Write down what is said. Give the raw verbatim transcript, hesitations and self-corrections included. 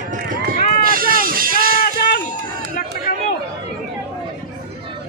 Kadang! Kadang! Lakta ka mo!